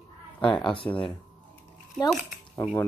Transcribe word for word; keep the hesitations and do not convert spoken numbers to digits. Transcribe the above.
Alright, I'll see you later. Nope. I'm going.